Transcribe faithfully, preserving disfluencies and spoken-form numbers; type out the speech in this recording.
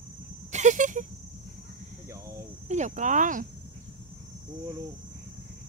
Cái dồ. Cái dồ con. Cua luôn.